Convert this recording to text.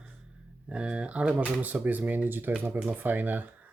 Ale możemy sobie zmienić i to jest na pewno fajne.